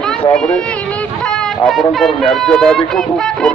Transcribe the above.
ହିସାବରେ ଆପଣଙ୍କର ନ୍ୟାଯ୍ୟ ଦାବିକୁ।